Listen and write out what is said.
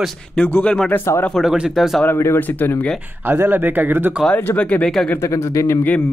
ನೀವು ಗೂಗಲ್ ಮಾಡಿದ್ರೆ ಸಾವಿರ ಫೋಟೋಗಳು ಸಿಗ್ತವೆ, ಸಾವಿರ ವೀಡಿಯೋಗಳು ಸಿಗ್ತವೆ ನಿಮಗೆ. ಅದೆಲ್ಲ ಬೇಕಾಗಿರೋದು ಕಾಲೇಜ್ ಬಗ್ಗೆ ಬೇಕಾಗಿರ್ತಕ್ಕಂಥದ್ದು ಏನು ನಿಮಗೆ.